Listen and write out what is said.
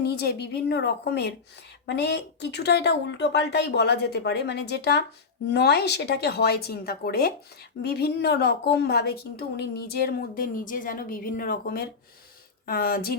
নিজে বিভিন্ন রকমের, মানে কিছুটা এটা উল্টোপাল্টাই বলা যেতে পারে, মানে যেটা নয় সেটাকে হয় চিন্তা করে বিভিন্ন রকমভাবে কিন্তু উনি নিজের মধ্যে নিজে যেন বিভিন্ন রকমের।